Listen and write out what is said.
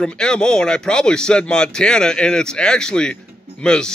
From MO, and I probably said Montana, and it's actually Missouri.